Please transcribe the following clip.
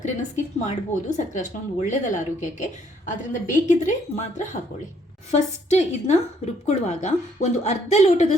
ಸಕ್ಕರೆನ skip ಮಾಡ್ಬೋದು, ಸಕ್ಕರೆ ಅಷ್ಟೊಂದು ಒಳ್ಳೇದಲ್ಲ ಆರೋಗ್ಯಕ್ಕೆ. ಆದ್ದರಿಂದ ಬೇಕಿದ್ರೆ ಮಾತ್ರ ಹಾಕೊಳ್ಳಿ. ಫಸ್ಟ್ ಇದನ್ನ ರುಬ್ಕೊಳ್ಳುವಾಗ ಒಂದು ಅರ್ಧ ಲೋಟದ.